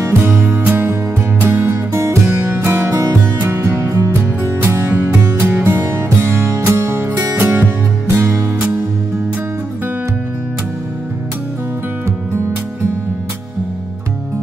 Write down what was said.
(no speech)